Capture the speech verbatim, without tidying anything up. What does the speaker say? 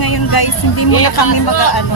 Ngayon guys, hindi muna kami mag-ano.